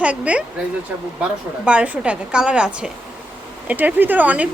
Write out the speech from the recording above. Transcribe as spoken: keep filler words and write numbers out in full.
থাকবে। প্রাইস হচ্ছে আপু বারোশো টাকা। বারোশো টাকা। কালার আছে এটার ভিতরে অনেক।